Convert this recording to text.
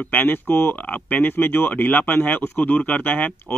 Penis में जो ढीलापन है उसको दूर करता है। और।